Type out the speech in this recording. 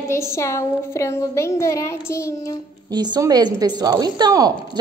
Deixar o frango bem douradinho. Isso mesmo, pessoal. Então, ó,